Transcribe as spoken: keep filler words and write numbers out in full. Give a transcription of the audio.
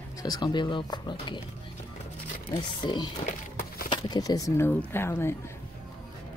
So it's gonna be a little crooked. Let's see. Look at this nude palette.